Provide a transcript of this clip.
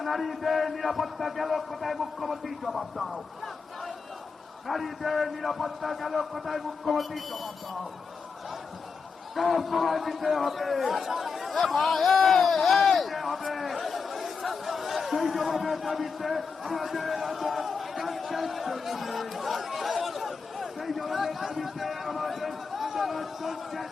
নারীদের নিরাপত্তা গেল কোথায়? মুখ্যমন্ত্রী জবাব দাও। নারীদের নিরাপত্তা গেল কোথায়? মুখ্যমন্ত্রী জবাব দাও। জবাব তোমায় দিতে হবে, দিতে হবে। সেই জবাবের দাবিতে আমাদের আন্দোলন চলছে, চলবে। সেই জবাবের দাবিতে আমাদের আন্দোলন চলছে।